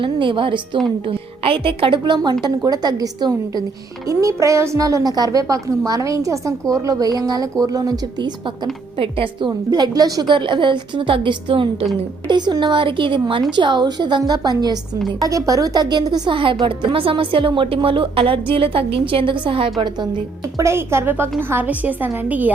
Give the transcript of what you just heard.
నివారిస్తూ ఉంటుంది. అయితే కడుపులో మంటను కూడా తగ్గిస్తూ ఉంటుంది. ఇన్ని ప్రయోజనాలు ఉన్న కరివేపాకును మనం ఏం చేస్తాం, కూరలో వేయంగానే కూరలో నుంచి తీసి పక్కన పెట్టేస్తూ ఉంటుంది. బ్లడ్ లో షుగర్ లెవెల్స్ ను తగ్గిస్తూ ఉంటుంది. డయాబెటీస్ ఉన్న వారికి ఇది మంచి ఔషధంగా పనిచేస్తుంది. అలాగే బరువు తగ్గేందుకు సహాయపడుతుంది. చర్మ సమస్యలు, మొటిమలు, అలర్జీలు తగ్గించేందుకు సహాయపడుతుంది. ఇప్పుడే ఈ కరివేపాకును హార్వెస్ట్ చేశానండి.